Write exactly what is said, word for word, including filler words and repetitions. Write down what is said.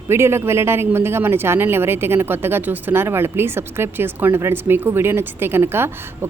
వీడియోలోకి వెళ్ళడానికి ముందుగా మన ఛానల్ని ఎవరైతే కనుక కొత్తగా చూస్తున్నారో వాళ్ళు ప్లీజ్ సబ్స్క్రైబ్ చేసుకోండి ఫ్రెండ్స్. మీకు వీడియో నచ్చితే కనుక.